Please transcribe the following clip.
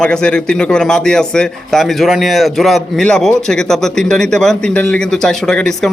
আমার কাছে এর তিন রকমের মাদি আছে, তা আমি জোড়া নিয়ে জোড়া মিলাবো, সেক্ষেত্রে আপনার তিনটা নিতে পারেন। তিনটা নিলে কিন্তু 400 টাকা ডিসকাউন্ট।